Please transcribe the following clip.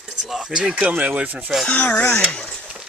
It's locked. It didn't come that way from the factory. All right.